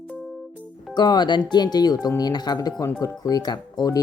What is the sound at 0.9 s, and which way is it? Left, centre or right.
Speech, left.